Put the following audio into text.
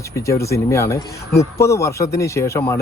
നശിപ്പിച്ച ഒരു സിനിമയാണ്. 30 വർഷത്തിന് ശേഷമാണ്.